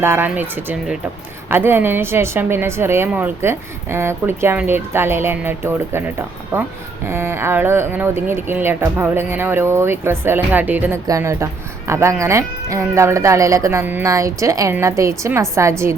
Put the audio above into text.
ചൂടാറാൻ വെച്ചിട്ടുണ്ട് കേട്ടോ. അത് കഴിഞ്ഞതിന് ശേഷം പിന്നെ ചെറിയ മോൾക്ക് കുളിക്കാൻ വേണ്ടിയിട്ട് തലയിൽ എണ്ണ ഇട്ട് കൊടുക്കണം കേട്ടോ. അപ്പോൾ അവൾ ഇങ്ങനെ ഒതുങ്ങിയിരിക്കുന്നില്ല കേട്ടോ. അപ്പോൾ അവളിങ്ങനെ ഓരോ വിക്രസുകളും കാട്ടിയിട്ട് നിൽക്കുകയാണ് കേട്ടോ. അപ്പോൾ അങ്ങനെ എന്താ അവളുടെ തലയിലൊക്കെ നന്നായിട്ട് എണ്ണ തേച്ച് മസാജ് ചെയ്തു.